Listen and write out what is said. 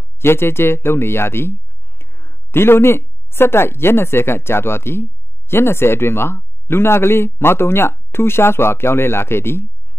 ရဲကျဲကျဲလုပ်နေရသည်။ဒီလိုနှင့်ဆက်တိုက်ရက်20ခန့်ကြာသွားသည်။ရက်20အတွင်းမှာလူနာကလေးမောင်တုံညထူးခြားစွာပြောင်းလဲလာခဲ့သည်။